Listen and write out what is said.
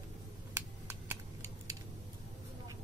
(no speech)